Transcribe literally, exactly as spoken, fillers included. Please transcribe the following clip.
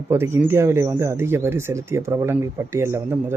தற்போது இந்தியாவிலே வந்து அதிக வரி செலுத்திய பிரபலங்கள் பட்டியலில் வந்து முதல்.